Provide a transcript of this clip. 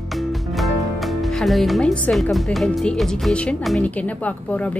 Hello young minds, welcome to healthy education. நம்ம இன்றைக்கி என்ன பார்க்க போகிறோம்?